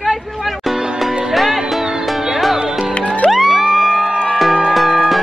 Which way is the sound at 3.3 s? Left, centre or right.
Centre.